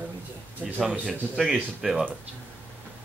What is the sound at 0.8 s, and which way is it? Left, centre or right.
Speech, centre.